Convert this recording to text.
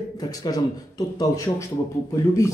Так скажем, тот толчок, чтобы полюбить.